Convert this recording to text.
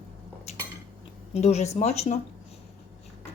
Дуже смачно.